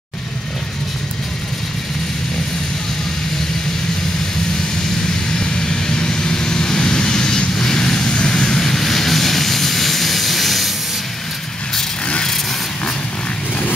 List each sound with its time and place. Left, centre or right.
5.4 s vehicle: left; by 10.7 s centre